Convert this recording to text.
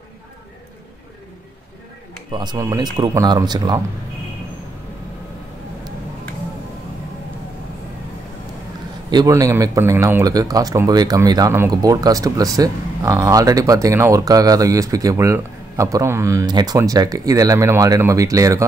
இப்போ அசம்பிள் பண்ணி ஸ்க்ரூ பண்ண ஆரம்பிச்சுக்கலாம். இது போல் நீங்கள் மேக் பண்ணிங்கன்னா உங்களுக்கு காஸ்ட் ரொம்பவே கம்மி தான். நமக்கு board cost plus already பார்த்தீங்கன்னா ஒர்க் ஆகாத யூஎஸ்பி கேபிள், அப்புறம் ஹெட்ஃபோன் ஜாக், இது எல்லாமே நம்ம ஆல்ரெடி நம்ம வீட்டிலே இருக்கும்.